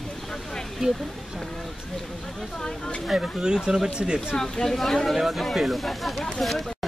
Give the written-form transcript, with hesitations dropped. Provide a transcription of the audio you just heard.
Io perché hanno il sedere così così? Perché lo utilizzano per sedersi, gli hanno levato il pelo.